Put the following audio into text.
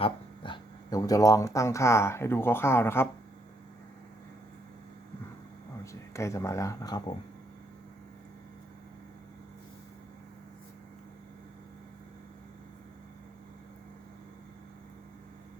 ครับเดี๋ยวผมจะลองตั้งค่าให้ดูคร่าวๆนะครับ โอเคใกล้จะมาแล้วนะครับผม